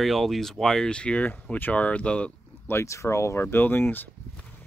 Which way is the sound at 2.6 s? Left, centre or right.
Left.